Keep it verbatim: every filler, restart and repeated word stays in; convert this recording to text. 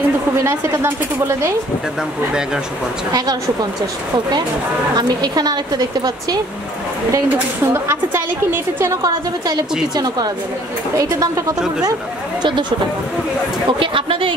কিন্তু খুবই নাইস। এটার দামটা একটু বলে দেই। এটার দাম পড়বে এগারোশো পঞ্চাশ। এগারোশো পঞ্চাশ। ওকে, আমি এখানে আরেকটা দেখতে পাচ্ছি, এটা কিন্তু খুব সুন্দর। আচ্ছা, চাইলে কি নেটের চেনও করা যাবে, চাইলে পুঁতির চেনও করা যাবে। তো এটার দামটা কত পড়বে? চোদ্দোশো টাকা। ওকে, আপনাদের।